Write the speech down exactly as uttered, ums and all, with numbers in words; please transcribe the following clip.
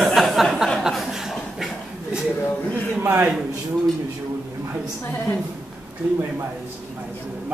Mês de maio, junho, julho, é mais, o clima é mais, mais.